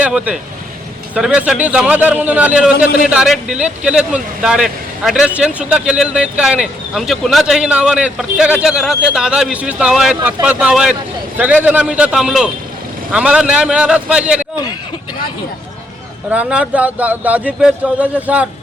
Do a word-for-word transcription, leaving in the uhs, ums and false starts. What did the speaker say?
होते सर्वेसाठी जमादार म्हणून आलेले होते, त्यांनी डायरेक्ट डिलीट केलेत म्हणून direct address change सुद्धा केलेले नाहीत, काय नाही. आमचे कुणाच्याही नावं नाहीत. प्रत्येकाच्या घरातले दहा दहा वीस वीस नावं आहेत, पाच पाच नावं आहेत. सगळेजण आम्ही इथं थांबलो. आम्हाला न्याय मिळालाच पाहिजे. राहणार दा, दा, दाजीपेठ चौदाशे साठ.